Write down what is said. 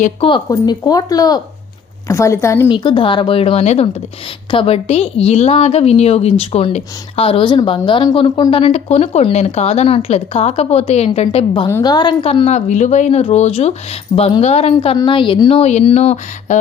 ఎక్కువ కొన్ని కోట్ల ఫలితాన్ని మీకు ధారపోయడం అనేది ఉంటుంది. కాబట్టి ఇలాగ వినియోగించుకోండి. ఆ రోజున బంగారం కొనుక్కుంటానంటే కొనుక్కోండి, నేను కాదని అంటలేదు. కాకపోతే ఏంటంటే బంగారం కన్నా విలువైన రోజు, బంగారం కన్నా ఎన్నో ఎన్నో